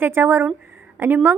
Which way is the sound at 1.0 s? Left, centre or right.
Right.